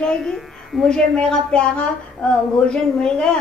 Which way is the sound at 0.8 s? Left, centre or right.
Left.